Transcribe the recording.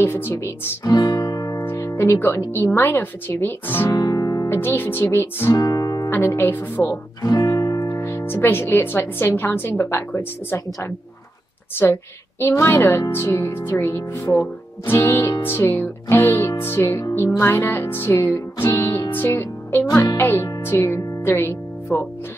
For 2 beats. Then you've got an E minor for 2 beats, a D for 2 beats, and an A for 4. So basically it's like the same counting but backwards the second time. So E minor, 2, 3, 4, D, 2, A, 2, E minor, 2, D, 2, A, 2, 3, 4.